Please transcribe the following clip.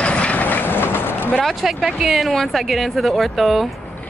But I'll check back in once I get into the ortho.